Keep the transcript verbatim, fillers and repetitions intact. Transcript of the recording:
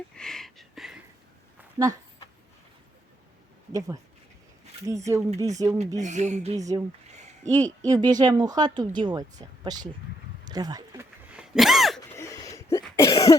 На. Давай. Бізюм, бізюм, бізюм, бізюм. І, і біжимо у хату вдіватися. Пошли. Давай.